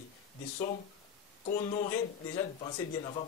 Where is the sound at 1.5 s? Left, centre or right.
Left.